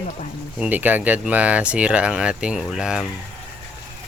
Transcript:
Hindi kagad masira ang ating ulam.